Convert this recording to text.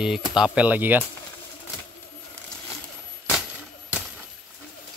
Ketapel lagi kan.